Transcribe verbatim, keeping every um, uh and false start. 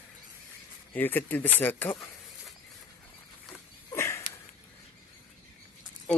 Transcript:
هي كتلبس هكا.